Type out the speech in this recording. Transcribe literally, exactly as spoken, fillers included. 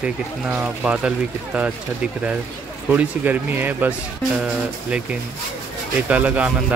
कितना बादल भी कितना अच्छा दिख रहा है। थोड़ी सी गर्मी है बस, आ, लेकिन एक अलग आनंद।